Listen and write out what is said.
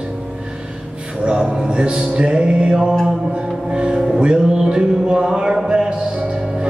From this day on, we'll do our best.